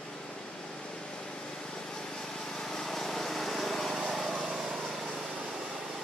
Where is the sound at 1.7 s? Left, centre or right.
Centre.